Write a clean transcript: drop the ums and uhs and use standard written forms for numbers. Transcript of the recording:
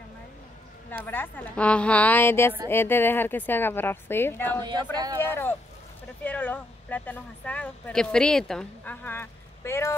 La brasa. Ajá, es de dejar que se haga brasita. Mira, yo prefiero los plátanos asados, pero... Que frito. Ajá, pero...